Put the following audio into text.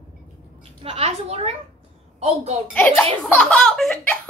My eyes are watering. Oh god, where's the